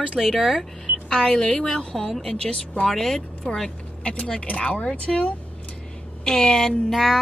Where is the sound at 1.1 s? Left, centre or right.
Centre.